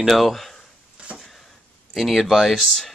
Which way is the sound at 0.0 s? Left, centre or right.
Centre.